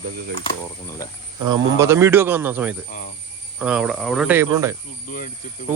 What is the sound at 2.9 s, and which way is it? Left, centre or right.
Speech, left.